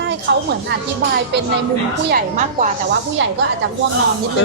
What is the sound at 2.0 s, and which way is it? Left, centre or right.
Speech, right.